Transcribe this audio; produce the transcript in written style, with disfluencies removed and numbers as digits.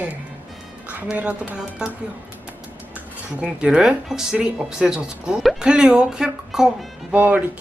카메라도 받았다고요. 붉은기를 확실히 없애줬고, 클리오 킬커버.